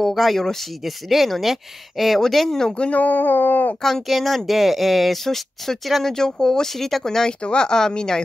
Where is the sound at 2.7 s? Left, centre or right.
Left.